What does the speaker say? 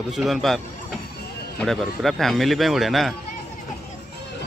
Madhusudan park ବଢ଼ିଆ park, ପୁରା family ପାଇଁ ବଢ଼ିଆ ନା।